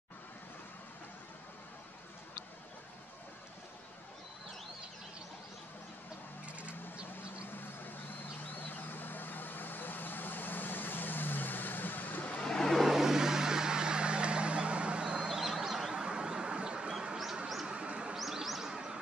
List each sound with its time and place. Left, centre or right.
6.4 s vehicle: right
7.5 s vehicle: left
12.4 s vehicle: centre
12.7 s vehicle: centre; by 15.3 s right
15.3 s a sound: centre
17.6 s bird: right
18.1 s bird: centre